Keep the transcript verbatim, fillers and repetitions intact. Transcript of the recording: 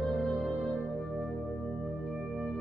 (no speech)